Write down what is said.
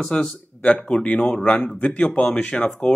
That could, run with your permission, of course.